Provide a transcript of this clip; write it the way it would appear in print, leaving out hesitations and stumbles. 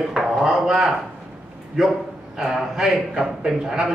ขอว่ายก ให้กับเป็นสาธารณประ